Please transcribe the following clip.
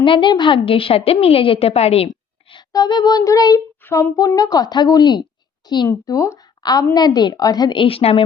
আপনাদের ভাগ্যের সাথে মিলে যেতে পারে। তবে বন্ধুরা, এই সম্পূর্ণ কথাগুলি কিন্তু আপনাদের অর্থাৎ এস নামের।